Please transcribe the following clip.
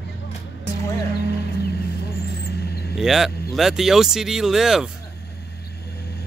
Yeah, let the OCD live.